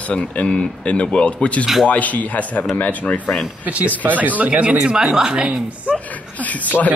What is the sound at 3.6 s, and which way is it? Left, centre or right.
A man's voice, right.